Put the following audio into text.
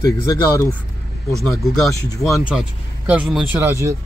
Tych zegarów. Można go gasić, włączać. W każdym bądź razie.